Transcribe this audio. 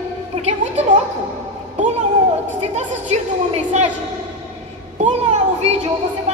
Porque é muito louco. Pula você está assistindo uma mensagem, pula o vídeo, ou você vai.